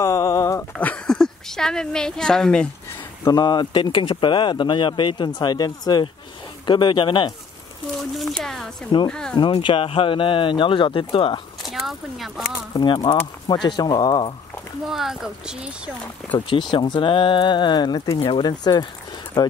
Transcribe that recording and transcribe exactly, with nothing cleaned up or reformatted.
Sao mẹ mẹ. Sao mẹ. Tụi nó tên kinh sắp tới đó, tụi nó giờ bị tuần xài dancer. Cứ bây giờ bên này. Nung trà nung trà hơi nè, nhỏ lúc rồi tên tuổi. Nhỏ phun ngậm o. Phun ngậm o, mua chơi xong rồi. Mua cầu chí xong. Cầu chí xong rồi nè, lên tên nhà của dancer. Ở.